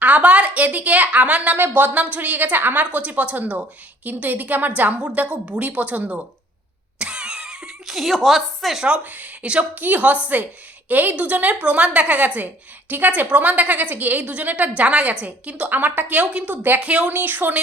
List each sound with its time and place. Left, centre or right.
0.0 s a woman's voice: right
1.5 s a woman's voice: right
7.0 s a sound: centre
8.9 s a woman's voice: right